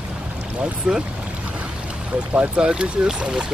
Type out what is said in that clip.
Meinst du? Was beidseitig ist, aber es